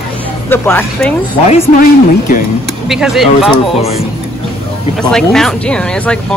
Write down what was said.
The black things? Why is mine leaking? Because it bubbles. It's like Mount Doom. It's like